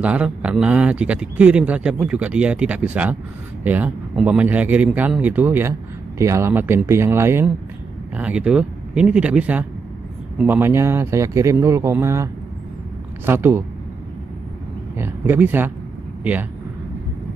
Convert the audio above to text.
Karena jika dikirim saja pun juga dia tidak bisa ya. Umpamanya saya kirimkan gitu ya di alamat BNB yang lain, nah gitu, ini tidak bisa. Umpamanya saya kirim 0,1 ya, nggak bisa ya.